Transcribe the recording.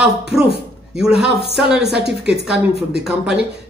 Have proof. You'll have salary certificates coming from the company.